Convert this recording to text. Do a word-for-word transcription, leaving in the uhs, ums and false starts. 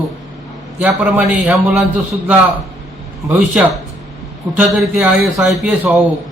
त्याप्रमाणे ह्या मुलांचं सुद्धा भविष्यात कुठंतरी ते I S I P S व्हावं.